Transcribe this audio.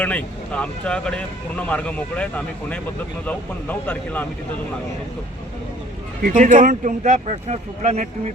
नाही तर आमच्याकडे पूर्ण मार्ग मोकळे आहेत. आम्ही कोण्याही पद्धतीनं जाऊ, पण 9 तारखेला आम्ही तिथं जाऊन आंदोलन करू. तिथे जाऊन तुमचा प्रश्न सुटला नाही, तुम्ही.